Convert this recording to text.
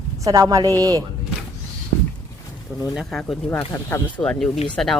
สะเดามาเล ตรงนู้นนะคะคุณที่ว่าทำสวนอยู่มีสะเดา